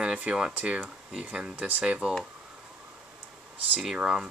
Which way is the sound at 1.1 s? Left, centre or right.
Right.